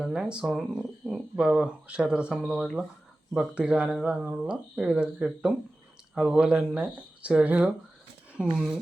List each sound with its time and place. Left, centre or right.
0.0 s speech: centre